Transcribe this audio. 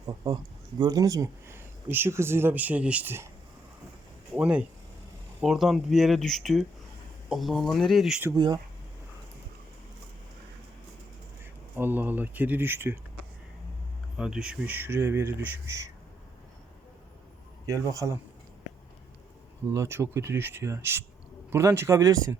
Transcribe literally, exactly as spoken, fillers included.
Ah, ah, gördünüz mü? Işık hızıyla bir şey geçti. O ne? Oradan bir yere düştü. Allah Allah, nereye düştü bu ya? Allah Allah, kedi düştü. Ha, düşmüş. Şuraya bir yere düşmüş. Gel bakalım. Allah, çok kötü düştü ya. Şşt, buradan çıkabilirsin.